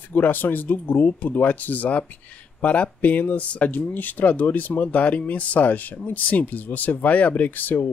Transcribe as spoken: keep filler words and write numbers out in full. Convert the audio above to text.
Configurações do grupo do WhatsApp para apenas administradores mandarem mensagem. É muito simples, você vai abrir aqui seu